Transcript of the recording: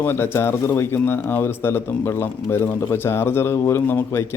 മാത്രമല്ല, ചാർജർ വയ്ക്കുന്ന ആ ഒരു സ്ഥലത്തും വെള്ളം വരുന്നുണ്ട്. അപ്പോൾ ചാർജർ പോലും നമുക്ക് വയ്ക്കാൻ.